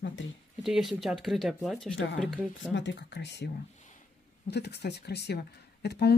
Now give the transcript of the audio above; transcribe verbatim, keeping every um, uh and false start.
Смотри. Это если у тебя открытое платье, чтобы Да, прикрыться. Смотри, как красиво. Вот это, кстати, красиво. Это, по-моему,